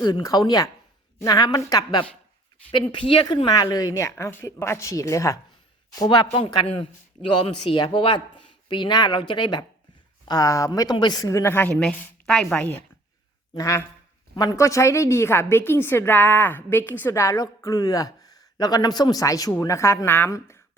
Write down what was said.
อื่นเขาเนี่ย นะคะมันกลับแบบ เป็นเพี้ยขึ้นมาเลยเนี่ยเอาพี่บ้าฉีดเลยค่ะ เพราะว่าป้องกันยอมเสีย เพราะว่าปีหน้าเราจะได้แบบ ไม่ต้องไปซื้อนะคะ เห็นไหมใต้ใบอะนะคะ มันก็ใช้ได้ดีค่ะเบกกิ้งโซดาเบกกิ้งโซดาแล้วเกลือ แล้วก็น้ำส้มสายชูนะคะ น้ำ